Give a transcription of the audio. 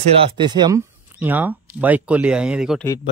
इस रास्ते से हम यहाँ बाइक को ले आए हैं। देखो ठेठ।